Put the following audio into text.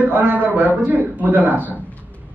अनादर भएपछि मुद्दा लाग्छ।